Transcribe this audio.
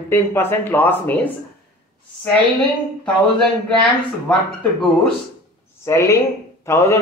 15% loss means selling 1000 grams worth goods, selling 1000